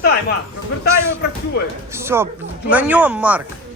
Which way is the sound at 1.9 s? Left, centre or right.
Centre.